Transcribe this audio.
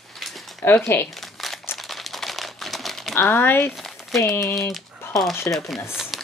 Okay. I think Paul should open this.